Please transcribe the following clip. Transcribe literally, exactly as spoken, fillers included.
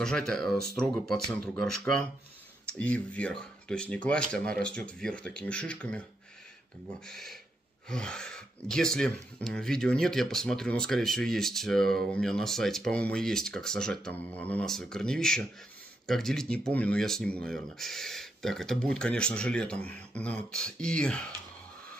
Сажать строго по центру горшка и вверх. То есть не класть, она растет вверх такими шишками. Как бы. Если видео нет, я посмотрю, но, скорее всего, есть у меня на сайте. По-моему, есть, как сажать там ананасовые корневища. Как делить, не помню, но я сниму, наверное. Так, это будет, конечно же, летом. Вот. И